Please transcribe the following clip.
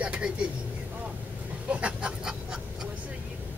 家开电影院。哦，我是一。